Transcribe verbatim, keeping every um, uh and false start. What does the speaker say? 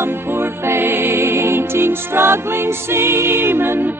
Poor fainting, struggling seaman.